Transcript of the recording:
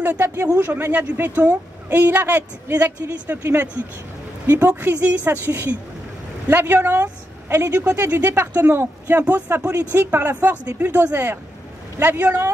Le tapis rouge aux manias du béton et il arrête les activistes climatiques. L'hypocrisie, ça suffit. La violence, elle est du côté du département qui impose sa politique par la force des bulldozers. La violence,